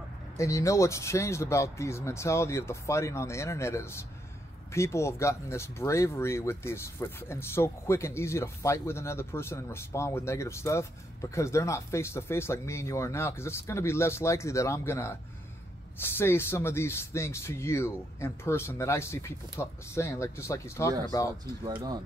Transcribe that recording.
And you know what's changed about these mentality of the fighting on the internet is people have gotten this bravery with and so quick and easy to fight with another person and respond with negative stuff because they're not face to face like me and you are now, because it's going to be less likely that I'm going to say some of these things to you in person that I see people saying, like just like he's talking about. He's right on.